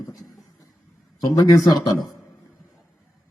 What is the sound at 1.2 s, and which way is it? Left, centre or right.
Speech, left.